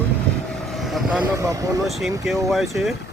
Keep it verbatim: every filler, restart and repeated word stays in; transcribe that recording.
અત્યારનો બપોરનો સીન કેવો હોય છે.